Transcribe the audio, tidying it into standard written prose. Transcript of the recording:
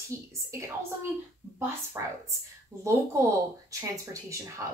It can also mean bus routes, local transportation hubs.